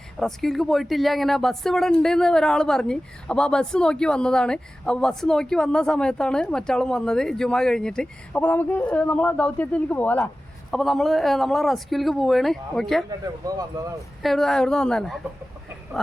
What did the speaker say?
റെസ്ക്യൂവിലേക്ക് പോയിട്ടില്ല. അങ്ങനെ ബസ് ഇവിടെ ഉണ്ടെന്ന് ഒരാൾ പറഞ്ഞ്, അപ്പോൾ ആ ബസ് നോക്കി വന്നതാണ്. അപ്പോൾ ബസ് നോക്കി വന്ന സമയത്താണ് മറ്റാളും വന്നത് ജുമാ കഴിഞ്ഞിട്ട്. അപ്പോൾ നമുക്ക് നമ്മളെ ദൗത്യത്തിലേക്ക് പോകാം. അപ്പോൾ നമ്മളെ റെസ്ക്യൂവിലേക്ക് പോവുകയാണ്. ഓക്കെ, എവിടെ വന്നാലേ?